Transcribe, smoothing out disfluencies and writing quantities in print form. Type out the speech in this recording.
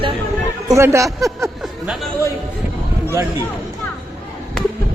Uganda. না না, ওই উগান্ডি।